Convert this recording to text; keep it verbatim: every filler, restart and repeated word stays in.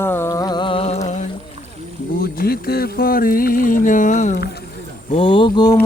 বুঝিতে পারি না ও গো।